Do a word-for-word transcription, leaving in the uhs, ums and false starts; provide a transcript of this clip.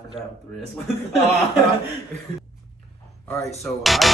Forgot what the rest was. All right, so I.